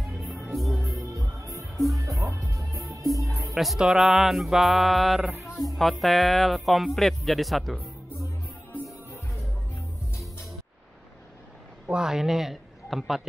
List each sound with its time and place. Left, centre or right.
0.2 s music: centre
1.0 s music: right
3.5 s speech: centre
11.9 s a man's voice: centre